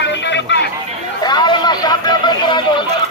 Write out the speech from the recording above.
రావాలమ్మా, shop లోపలికి రండి.